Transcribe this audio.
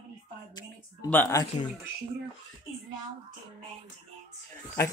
But I can